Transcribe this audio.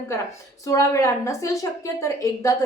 करा. 16 वेळा नसेल शक्य तर एकदा.